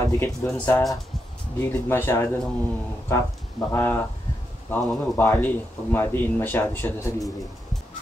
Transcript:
Dikit doon sa gilid masyado ng cup. Baka mamaya mabali eh, pag madiin masyado siya doon sa gilid.